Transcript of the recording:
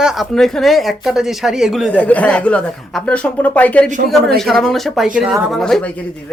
আপনার এখানে এক কাটা যে শাড়ি এগুলো দেখেন? হ্যাঁ, এগুলো দেখান। আপনারা সম্পূর্ণ পাইকারি বিক্রি করেন, সারা বাংলাদেশে পাইকারি দিয়ে থাকেন না ভাই? পাইকারি দিবে।